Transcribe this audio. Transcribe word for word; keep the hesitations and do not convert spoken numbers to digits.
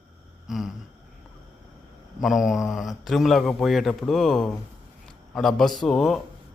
మనం తిరుమలకు పోయేటప్పుడు ఆడ బస్సు.